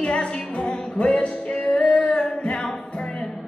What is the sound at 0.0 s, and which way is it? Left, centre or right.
Music, left.